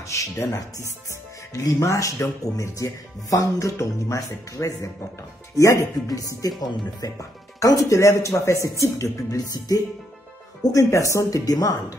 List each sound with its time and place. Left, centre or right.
0.0 s speech: left
6.0 s speech: left
6.6 s speech: left
7.2 s speech: left